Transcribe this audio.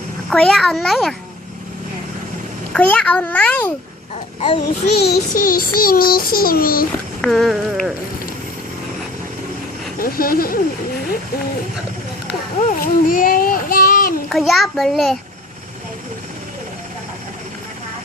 Koyak onai ya? Koyak onai. Sini, sini. Koyak boleh.